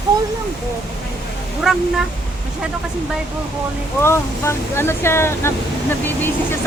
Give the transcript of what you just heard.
Hole ng buhok. Burang na. Masyado kasing Bible holy. Oh, pag ano siya, nabibisi siya sa